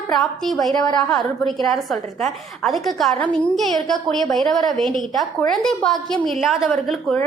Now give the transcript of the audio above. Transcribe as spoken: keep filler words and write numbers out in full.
பிராப்தி பைரவராக அருள் புரிக்கிறார் சொல்லிருக்கேன். அதுக்கு காரணம், இங்கே இருக்கக்கூடிய பைரவரை வேண்டிக்கிட்டா குழந்தை பாக்கியம் இல்லாதவர்கள் குழந்தை.